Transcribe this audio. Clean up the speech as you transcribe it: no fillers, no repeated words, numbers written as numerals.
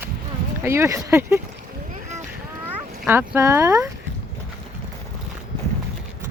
Are you excited? Appa?